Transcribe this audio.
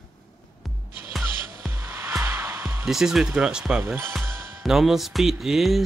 This is with garage path. Normal speed is